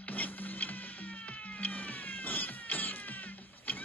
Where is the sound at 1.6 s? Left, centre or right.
Left.